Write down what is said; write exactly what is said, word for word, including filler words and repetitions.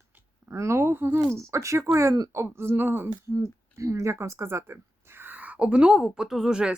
Ну, очікує, об- зно- як вам сказати, обнову по тузу.